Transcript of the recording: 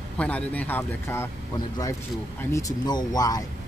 When I didn't have the car on a drive-through, I need to know why.